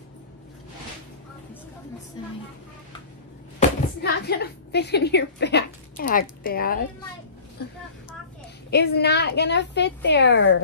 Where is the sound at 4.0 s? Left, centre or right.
Left.